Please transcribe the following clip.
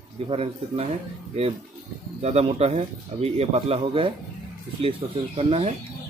Difference कितना है, ये ज़्यादा मोटा है, अभी ये पतला हो गया, इसलिए इसको चेंज करना है।